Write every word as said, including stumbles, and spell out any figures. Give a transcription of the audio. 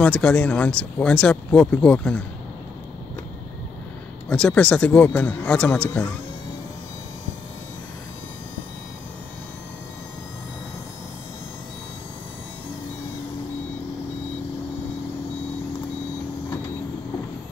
Automatically, you know, once, once you go up, you go up, you know. Once you press that, you go up, you know, automatically.